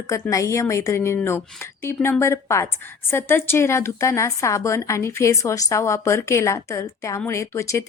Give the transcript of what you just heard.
हरकत नाही आहे मैत्रिणींनो. टीप नंबर 5, सतत चेहरा धुताना साबण आणि फेसवॉशचा वापर केला तर त्यामुळे त्वचेत.